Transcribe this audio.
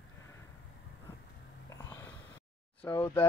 So that